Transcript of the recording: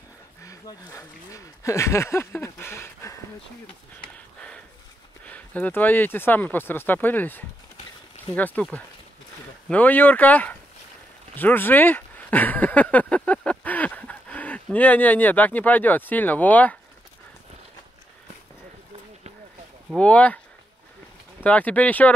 Это твои эти самые просто растопырились. Снегоступы. Ну, Юрка, жужжи. Не-не-не, так не пойдет. Сильно. Во. Во. Так, теперь еще.